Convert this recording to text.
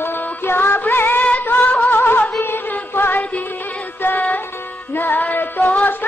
Nuk ja pretovin partise në këto.